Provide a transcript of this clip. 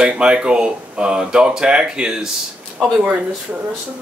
St. Michael dog tag. His. I'll be wearing this for the rest of the